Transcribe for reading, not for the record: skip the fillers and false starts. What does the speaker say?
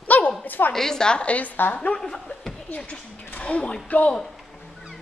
No one. It's fine. Who's that? Who's that? No, you're dressing good. Oh my god.